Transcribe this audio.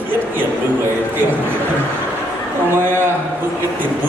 เกลียดมึงเลยเก่ง ทำไมอ่ะ มึงยังติด